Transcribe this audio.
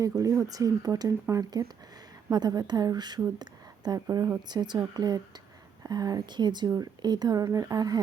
এগুলি হচ্ছে important market. মাথা ব্যথার ওষুধ, তারপরে হচ্ছে চকলেট আর খেজুর, এই ধরনের। আর হ্যাঁ।